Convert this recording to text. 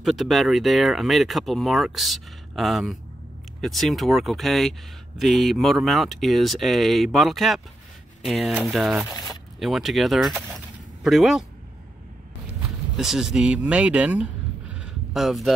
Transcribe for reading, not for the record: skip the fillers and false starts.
Put the battery there. I made a couple marks. It seemed to work okay. The motor mount is a bottle cap, and it went together pretty well. This is the maiden of the